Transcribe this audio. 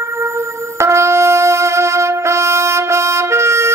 (no speech)